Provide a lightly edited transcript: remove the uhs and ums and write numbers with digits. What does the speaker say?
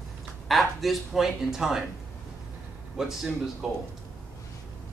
At this point in time, what's Simba's goal?